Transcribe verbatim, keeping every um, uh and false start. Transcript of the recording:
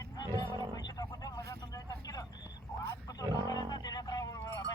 नाही, मला पैसे टाकून द्या, माझ्या तुमच्या केलं. आजपासून कामाला ते लेकरा.